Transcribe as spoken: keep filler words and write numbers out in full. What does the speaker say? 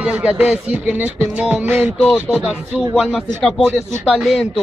Le voy a decir que en este momento toda su alma se escapó de su talento.